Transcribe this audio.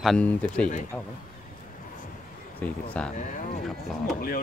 1014 43นะครับรอ